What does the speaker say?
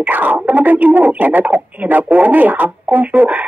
长。那么根据目前的统计呢，国内航空公司。